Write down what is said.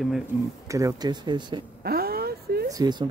Creo que es ese. Ah, sí. Sí, es un